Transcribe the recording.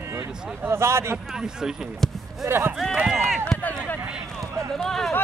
Ez az Ádi! Vissza is ér.